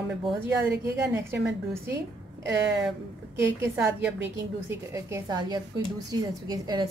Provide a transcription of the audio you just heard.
में बहुत याद रखिएगा। नेक्स्ट टाइम मैं दूसरी केक के साथ या बेकिंग दूसरी के साथ या कोई दूसरी रेसिपी।